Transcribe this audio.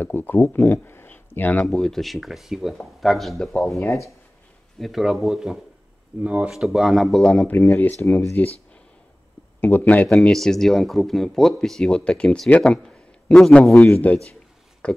Такую крупную, и она будет очень красиво также дополнять эту работу. Но чтобы она была, например, если мы здесь вот на этом месте сделаем крупную подпись и вот таким цветом, нужно выждать.